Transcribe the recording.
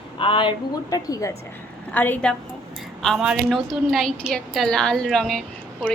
আর বুবুরটা ঠিক আছে। আর এই দেখো আমার নতুন নাইটি একটা লাল রঙের পরে।